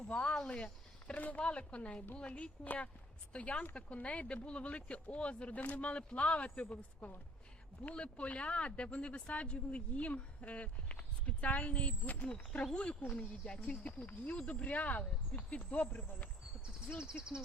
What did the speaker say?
Тренували коней. Була літня стоянка коней, де було велике озеро, де вони мали плавати обов'язково. Були поля, де вони висаджували їм спеціальний ну, траву, яку вони їдять, тільки тут. Її удобряли, піддобрювали. Тобто ціла.